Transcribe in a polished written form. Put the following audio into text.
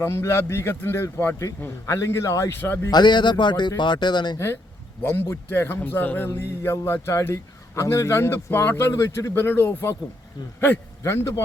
റംല ബീഗത്തിന്റെ ഒരു പാട്ട്, അല്ലെങ്കിൽ ആയിഷ ബീഗം. അത് ഏതാ പാട്ട്? പാട്ട് ഏതാണ്? വമ്പുറ്റ ഹംസ റളിയല്ലാഹു ചാടി. അങ്ങനെ രണ്ട് പാട്ടുകൾ വെച്ചിട്ട് ഇവനോട് ഓഫാക്കും. രണ്ട്.